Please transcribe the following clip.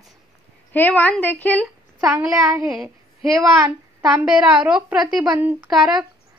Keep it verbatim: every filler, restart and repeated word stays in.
हे वाण देखील चांगले आहे. हे वाण तांबेरा रोगप्रतिबंधकारक.